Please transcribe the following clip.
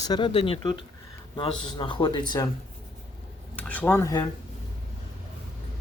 Всередині тут у нас знаходяться шланги.